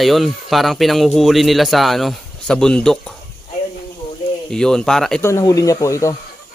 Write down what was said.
Ayun, parang pinanguhuli nila sa ano, sa bundok. Ayun yung huli. Yun, para ito nahuli niya po ito.